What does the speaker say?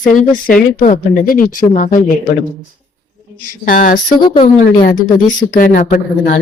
செல்வ செழிப்பு அப்படின்றது நிச்சயமாக ஏற்படும். சுகபோகங்களுடைய அதிபதி சுக்கிரன் அப்படின்றதுனால.